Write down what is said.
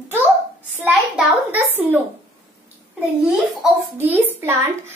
to slide down the snow. The leaf of these plant